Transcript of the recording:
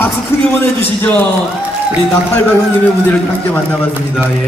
박수 크게 보내주시죠. 우리 나팔박 형님의 무대를 함께 만나봤습니다. 예.